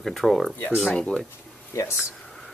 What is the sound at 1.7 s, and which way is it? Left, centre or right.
Speech, left.